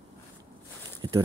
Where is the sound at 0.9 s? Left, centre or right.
Centre.